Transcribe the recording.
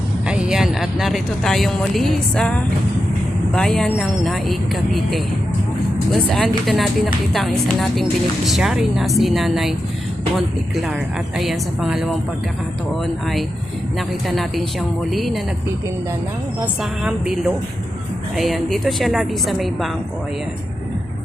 Ayan, at narito tayong muli sa bayan ng Naic, Cavite, kung saan dito natin nakita ang isa nating beneficiary na si Nanay Monteclar. At ayan, sa pangalawang pagkakataon ay nakita natin siyang muli na nagtitinda ng basahang bilog. Ayan, dito siya lagi sa may bangko. Ayan.